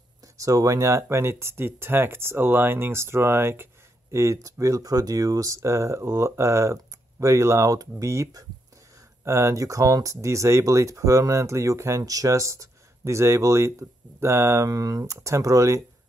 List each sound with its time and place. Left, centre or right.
0.4 s speech: right